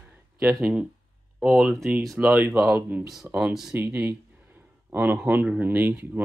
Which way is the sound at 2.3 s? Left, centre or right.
Right.